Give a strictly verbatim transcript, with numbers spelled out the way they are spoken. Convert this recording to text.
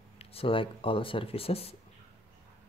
Select all services.